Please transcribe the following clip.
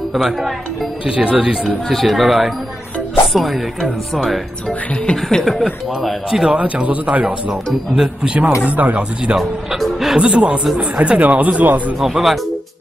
拜拜。谢谢设计师，谢谢，拜拜。帅耶，干很帅耶。我来了。记得哦，要讲说是大宇老师哦，你的补习班老师是大宇老师，记得哦。我是朱老师，还记得吗？我是朱老师哦，拜拜。